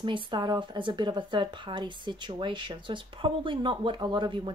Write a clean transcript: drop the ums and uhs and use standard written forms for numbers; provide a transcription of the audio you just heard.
May start off as a bit of a third party situation. So it's probably not what a lot of you want.